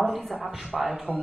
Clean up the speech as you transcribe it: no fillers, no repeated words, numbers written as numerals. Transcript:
Diese Abspaltung.